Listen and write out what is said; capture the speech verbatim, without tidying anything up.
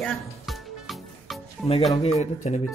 मैं कह रहा हूँ कि ये तो चने भी।